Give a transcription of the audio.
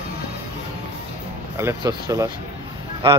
Ale w co strzelasz? A,